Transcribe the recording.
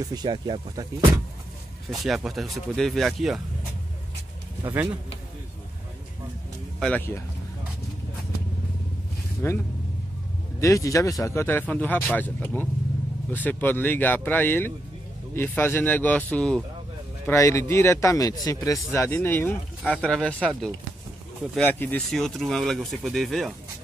Eu fechei aqui a porta aqui. Fechei a porta pra você poder ver aqui, ó. Tá vendo? Olha aqui, ó. Tá vendo? Desde já, pessoal, aqui é o telefone do rapaz, ó, tá bom? Você pode ligar pra ele e fazer negócio pra ele diretamente, sem precisar de nenhum atravessador. Vou pegar aqui desse outro ângulo aqui pra você poder ver, ó.